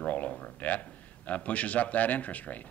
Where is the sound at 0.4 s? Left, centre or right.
Left.